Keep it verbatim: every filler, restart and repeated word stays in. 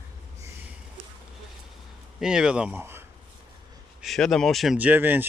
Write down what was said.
I nie wiadomo. siedem, osiem, dziewięć.